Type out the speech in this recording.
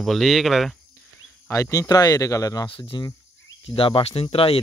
Ali, galera. Aí tem traíra, galera. Nosso açudinho que dá bastante traíra.